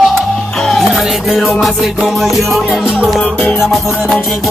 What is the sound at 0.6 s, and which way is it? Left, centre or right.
Music, centre.